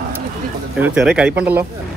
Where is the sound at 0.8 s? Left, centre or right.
Centre.